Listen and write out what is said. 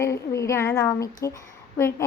Video ആണ്. നവമിക്ക്.